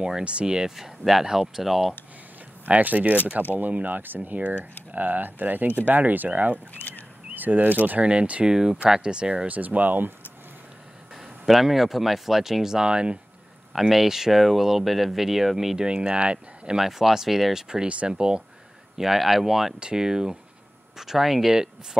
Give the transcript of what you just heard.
More and see if that helps at all. I actually do have a couple Lumenoks in here that I think the batteries are out. So those will turn into practice arrows as well. But I'm gonna go put my fletchings on. I may show a little bit of video of me doing that. And my philosophy there is pretty simple. You know, I want to try and get